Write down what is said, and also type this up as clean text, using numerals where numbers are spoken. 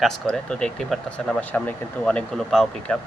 কাজ করে। তো দেখতেই পারতেছেন আমার সামনে কিন্তু অনেকগুলো পাও পিক আপ।